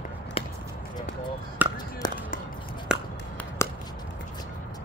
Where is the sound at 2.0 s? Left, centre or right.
Centre.